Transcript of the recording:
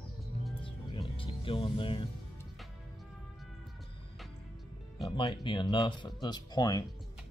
So we're gonna keep going there. That might be enough at this point.